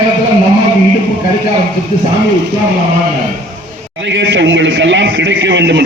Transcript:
நேரத்துல அந்த அம்மாவுக்கு இடுப்பு கடுக்க ஆரம்பிச்சிட்டு சாமி உட்காரலாமா? கதை கேட்ட உங்களுக்கெல்லாம் கிடைக்க வேண்டும்.